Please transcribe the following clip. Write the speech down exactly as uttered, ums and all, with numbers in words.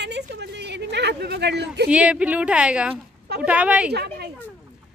इसका मतलब ये नहीं मैं हाथ में पकड़ लूंगी। ये पिल्लू उठाएगा, उठा भाई।